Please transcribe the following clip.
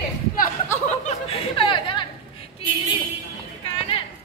Ayo jalan. Kiri, kanan.